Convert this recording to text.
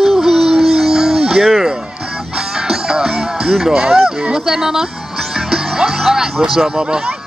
Yeah. You know how we do. What's that, Mama? All right. What's up, Mama?